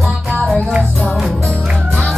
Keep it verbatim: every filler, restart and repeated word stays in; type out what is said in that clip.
I got her your soul.